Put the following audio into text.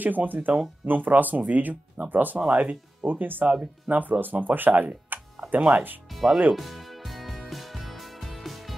Te encontro então num próximo vídeo, na próxima live ou quem sabe na próxima postagem. Até mais, valeu!